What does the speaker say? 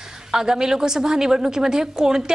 आगामी लोकसभा निवडणुकीमध्ये कोणत्या